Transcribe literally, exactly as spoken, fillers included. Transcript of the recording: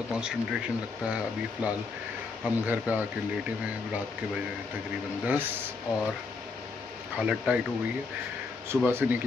Concentration लगता है। अभी फ़िलहाल हम घर पे आके लेटे हुए हैं, रात के बजे तकरीबन दस और हालत टाइट हो गई है। सुबह से निकले।